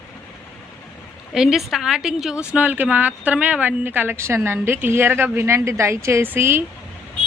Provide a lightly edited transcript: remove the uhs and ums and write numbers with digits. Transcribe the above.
ఏంటి, స్టార్టింగ్ చూసిన వాళ్ళకి మాత్రమే అవన్నీ కలెక్షన్ అండి. క్లియర్గా వినండి దయచేసి.